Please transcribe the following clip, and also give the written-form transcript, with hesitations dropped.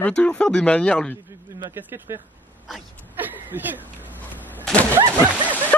Il veut toujours faire des manières, lui. Ma casquette, frère. Aïe.